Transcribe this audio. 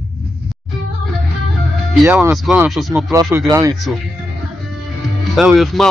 I evo nas, konačno smo prošli granicu. Evo još malo.